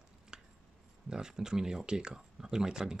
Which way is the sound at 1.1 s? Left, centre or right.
Centre.